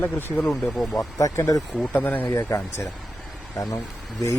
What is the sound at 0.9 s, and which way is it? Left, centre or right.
Speech, left.